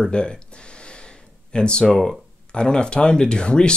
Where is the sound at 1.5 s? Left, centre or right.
Left.